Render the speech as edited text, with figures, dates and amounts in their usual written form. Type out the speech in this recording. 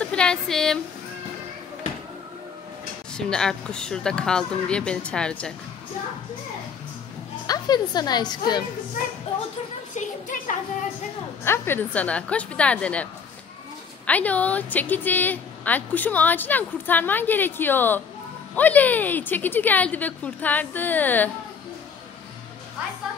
Prensim. Şimdi Alpkuş şurada kaldım diye beni çağıracak. Aferin sana aşkım. Oturdum çekip tekrar ayakta kaldım. Aferin sana. Koş bir daha dene. Alo çekici. Alp kuşumu acilen kurtarman gerekiyor. Oley! Çekici geldi ve kurtardı.